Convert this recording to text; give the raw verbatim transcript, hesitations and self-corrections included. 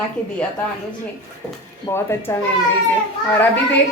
के दिया था अनुज ने। बहुत अच्छा मेमोरीज है। और अभी देख।